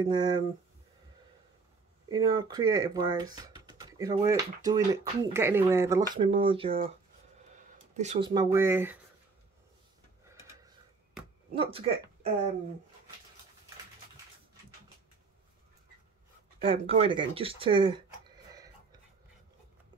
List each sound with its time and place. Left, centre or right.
0.0 s speech: centre
2.0 s speech: centre
11.5 s speech: centre
16.6 s speech: centre
18.5 s a sound: centre